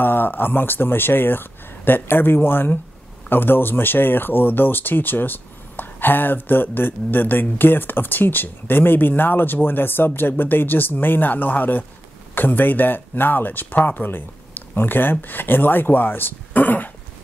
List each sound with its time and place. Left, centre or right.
0.0 s speech: left